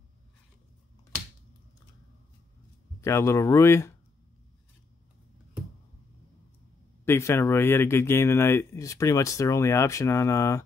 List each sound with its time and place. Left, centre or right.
3.0 s speech: centre
7.1 s speech: centre